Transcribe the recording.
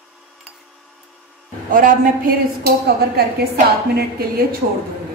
और अब मैं फिर इसको कवर करके 7 मिनट के लिए छोड़ दूंगी।